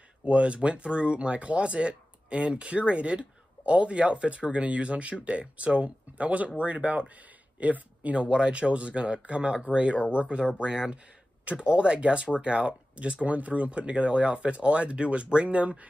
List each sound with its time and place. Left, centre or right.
0.2 s speech: right
8.2 s speech: right